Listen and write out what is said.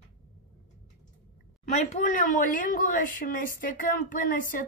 Mai punem o lingură și mestecăm până se